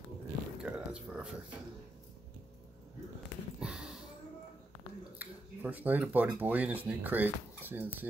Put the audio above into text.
There we go, that's perfect. First night of Buddy Boy in his new crate. See